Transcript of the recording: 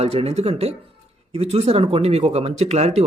చేయండి. ఎందుకంటే ఇవి చూసారనుకోండి, మీకు ఒక మంచి క్లారిటీ.